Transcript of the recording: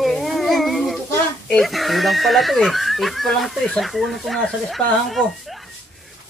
Ano yan, magluto ka? 8. Kulang pala to eh. 8 pa lang to eh. 10 na ito nasa listahan ko.